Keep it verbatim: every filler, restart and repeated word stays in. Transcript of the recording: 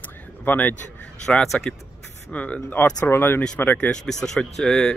Van egy srác, akit arcról nagyon ismerek, és biztos, hogy.